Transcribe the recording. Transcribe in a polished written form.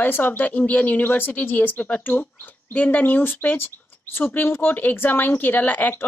Voice of the Indian University GS paper 2. Then the news page, Supreme Court examine Kerala Act.